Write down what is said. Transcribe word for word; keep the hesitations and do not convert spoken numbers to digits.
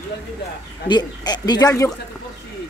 Dijual juga. Di, eh, dijual juga. Satu porsi.